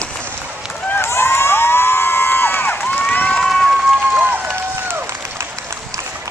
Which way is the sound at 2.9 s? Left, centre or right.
Left.